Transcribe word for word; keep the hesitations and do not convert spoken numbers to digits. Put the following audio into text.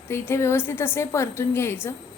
तर इथे व्यवस्थित असे परतून घ्यायचं.